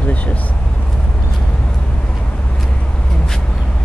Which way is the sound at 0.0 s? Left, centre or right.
Left.